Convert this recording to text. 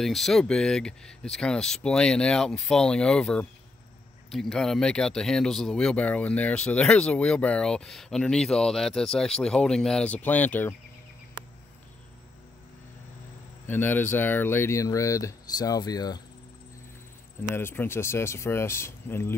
Getting so big, it's kind of splaying out and falling over. You can kind of make out the handles of the wheelbarrow in there. So there's a wheelbarrow underneath all that that's actually holding that as a planter. And that is our Lady in Red salvia. And that is Princess Sassafras and